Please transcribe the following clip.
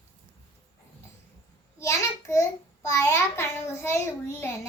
எனக்கு பல கனவுகள் உள்ளன.